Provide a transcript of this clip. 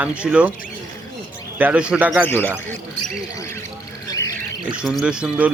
দাম ছিল 1300 টাকা জোড়া। এই সুন্দর সুন্দর।